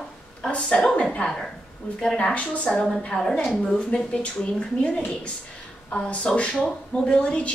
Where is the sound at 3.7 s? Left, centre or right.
Centre.